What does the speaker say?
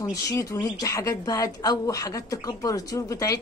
تنشيط، وندي حاجات بقى تقوي، حاجات تكبر الطيور بتاعتنا.